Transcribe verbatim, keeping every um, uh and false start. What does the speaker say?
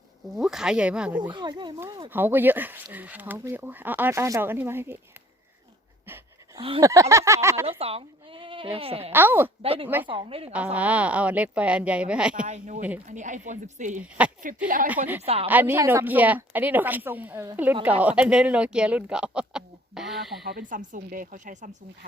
โอ้ขาใหญ่มากเลยพี่ ขาใหญ่มาก เหาก็เยอะ เออใช่ เหาก็เยอะโอ้ยเอาเอาเอาดอกอันนี้มาให้พี่ เอาลูกสองมาลูกสองแม่ เลือกสองเอ้า ได้หนึ่งเอาสองได้หนึ่งเอา อ่า สอง เอาอันเล็กไปอันใหญ่ไปให้ ไปนู่นอันนี้ iPhone สิบสี่ คลิปที่แล้ว iPhone สิบสาม อันนี้โนเกีย อันนี้โนเกีย ซัมซุงเออ รุ่นเก่า อันนี้โนเกียรุ่นเก่า บ้าของเขาเป็นซัมซุงเดย์เขาใช้ซัมซุง.